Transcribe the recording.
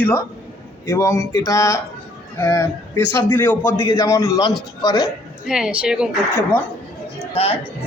এবং এটা প্রেসার দিলে ওপর দিকে যেমন লঞ্চ করে, হ্যাঁ, সেরকম। উৎক্ষেপণ। এক।